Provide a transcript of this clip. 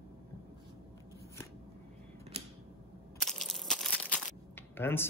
Ben.